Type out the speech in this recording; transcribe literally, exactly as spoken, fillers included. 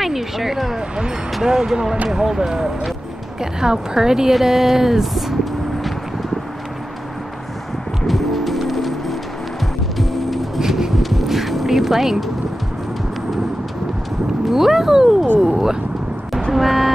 My new shirt. I'm gonna, I'm, they're gonna let me hold a... Look at how pretty it is. What are you playing? Woo! Wow.